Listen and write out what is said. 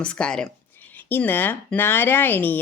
നമസ്കാരം. ഇന്ന് നാരായണീയ.